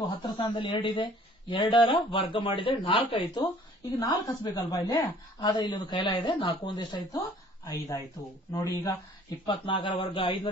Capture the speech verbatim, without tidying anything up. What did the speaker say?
ಹತ್ತರ ಸ್ಥಾನದಲ್ಲಿ ಎರಡಿದೆ, ಎರಡರ ವರ್ಗ ಮಾಡಿದ್ರೆ ನಾಲ್ಕಾಯ್ತು. ಈಗ ನಾಲ್ಕು ಹಚ್ಬೇಕಲ್ವಾ ಇಲ್ಲಿ, ಆದ್ರೆ ಇಲ್ಲಿ ಒಂದು ಕೈಲ ಇದೆ, ನಾಲ್ಕು ಒಂದು ಎಷ್ಟಾಯ್ತು? ಐದಾಯ್ತು. ನೋಡಿ ಈಗ ಇಪ್ಪತ್ನಾಲ್ಕರ ವರ್ಗ ಐದ್ನೂರ.